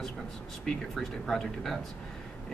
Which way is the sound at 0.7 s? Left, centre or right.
Centre.